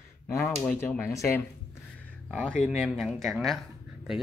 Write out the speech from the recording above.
Nó quay cho các bạn xem. Đó, khi anh em nhận cặn á thì.